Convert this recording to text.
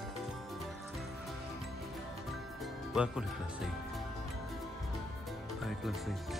Bă, acolo e clasa ei. Aia e clasa ei.